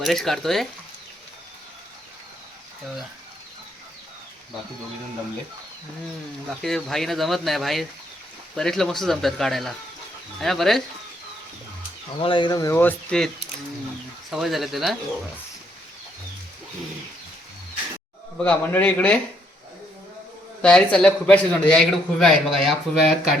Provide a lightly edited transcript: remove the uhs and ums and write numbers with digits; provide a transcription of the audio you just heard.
परेश काढतोय. हे बघा. बाकी दोघे जण जमले. बाकी भाईना जमत नाही, भाई परेशला मस्त जमतात काढायला, आहे ना परेश? आम्हाला एकदम व्यवस्थित. सवय झाली त्याला. बघा मंडळी, इकडे तयारी चालल्या खुब्या शिजवण्याची. या इकडे खुब्या आहेत बघा, या खुब्या आहेत. काढ.